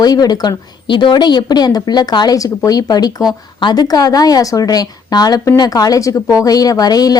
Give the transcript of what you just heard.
ஓய்வு எடுக்கணும். இதோட எப்படி அந்த பிள்ளை காலேஜுக்கு போய் படிக்கும்? அதுக்காக தான் யா சொல்றேன். நாளை பின்ன காலேஜுக்கு போகையில வரையில.